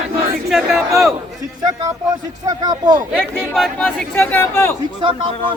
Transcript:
શિક્ષક આપો. શિક્ષક આપો, શિક્ષક આપો. 1થી 5માં શિક્ષક આપો. શિક્ષક આપો.